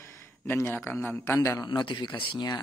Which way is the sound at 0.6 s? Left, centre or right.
Left.